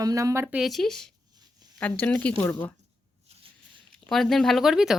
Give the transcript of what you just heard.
কম number পেয়েছিস, তার জন্য কি করব? পরের দিন ভালো করবি তো?